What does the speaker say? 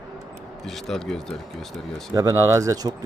Dijital göstergesi. Ya ben arazide çok.